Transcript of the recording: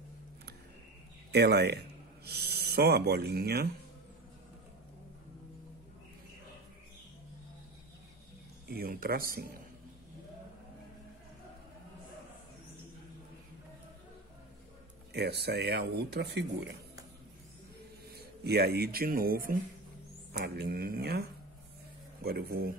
Ela é só a bolinha e um tracinho. Essa é a outra figura. E aí, de novo, a linha. Agora eu vou